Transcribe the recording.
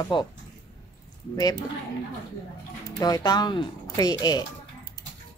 ระบบ เว็บ โดยต้อง create